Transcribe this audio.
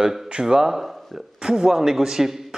Tu vas pouvoir négocier.